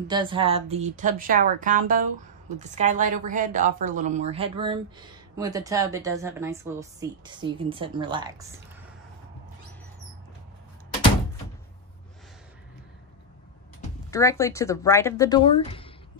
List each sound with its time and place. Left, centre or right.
0.1 s a woman's voice: centre
13.7 s speech: centre